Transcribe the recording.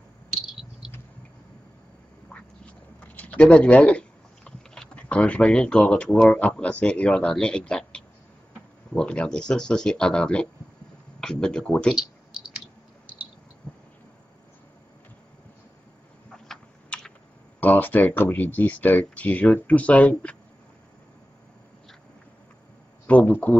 Le manuel, j'imagine qu'on retrouve un en français et un en anglais, exact. On va regarder ça, ça c'est en anglais. Je vais le mettre de côté. Alors, comme j'ai dit, c'est un petit jeu tout simple. Pas beaucoup.